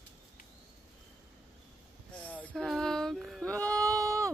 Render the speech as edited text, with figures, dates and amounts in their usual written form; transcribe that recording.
So cool.